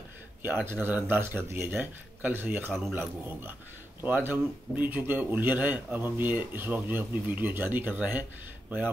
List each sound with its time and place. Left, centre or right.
0.7 s speech: right